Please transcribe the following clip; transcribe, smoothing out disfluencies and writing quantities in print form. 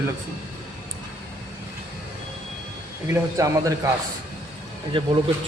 লাগছে। এগুলো হচ্ছে আমাদের কাজ। এই যে ব্লকের।